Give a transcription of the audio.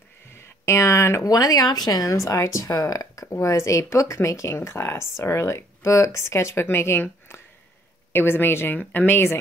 And one of the options I took was a bookmaking class, or like book, sketchbook making. It was amazing, amazing.